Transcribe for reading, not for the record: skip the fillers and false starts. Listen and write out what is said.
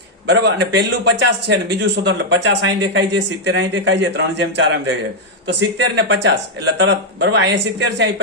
બરાબર? અને પહેલું 50 છે અને બીજું શોધો, એટલે 50 અહીં દેખાય છે, 70 અહીં દેખાય છે, 3 જેમ 4 એમ દેખાય છે. તો 70 ને 50 એટલે તરત, બરાબર? અહીંયા 70 છે, અહીં.